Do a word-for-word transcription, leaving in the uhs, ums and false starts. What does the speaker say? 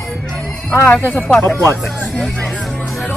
A, to jest opłatek. Opłatek.